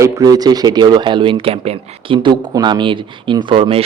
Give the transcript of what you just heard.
রয়েছে, সেটি হলো হ্যালোউইন ক্যাম্পেইন। কিন্তু কোনামির ইনফরমেশন।